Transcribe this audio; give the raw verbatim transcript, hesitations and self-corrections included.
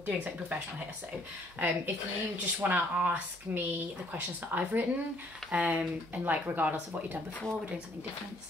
Doing something professional here, so um, if you just want to ask me the questions that I've written, um, and like regardless of what you've done before, we're doing something different.